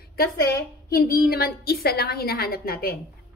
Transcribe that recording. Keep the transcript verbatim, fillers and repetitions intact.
Kasi, hindi naman isa lang ang hinahanap natin.